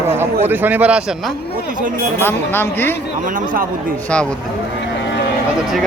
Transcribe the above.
প্রতি শনিবার আসেন না? প্রতি শনিবার। নাম কি? আমার নাম শাহাবুদ্দিন। শাহাবুদ্দিন। আচ্ছা ঠিক।